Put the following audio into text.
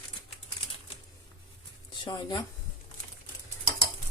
Şöyle.